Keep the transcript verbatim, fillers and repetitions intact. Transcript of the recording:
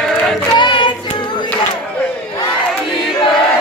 Birthday to you. Happy.